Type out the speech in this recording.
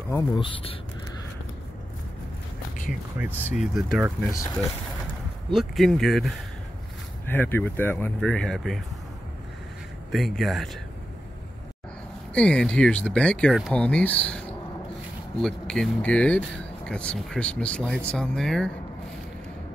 Almost. I can't quite see the darkness, but looking good. Happy with that one. Very happy. Thank God. And here's the backyard palmies. Looking good. Got some Christmas lights on there.